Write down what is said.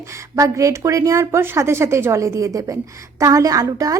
বা গ্রেট করে নেওয়ার পর সাথে সাথে জলে দিয়ে দেবেন, তাহলে আলুটা আর